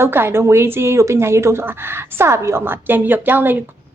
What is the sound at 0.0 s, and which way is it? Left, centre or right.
A woman's voice, right.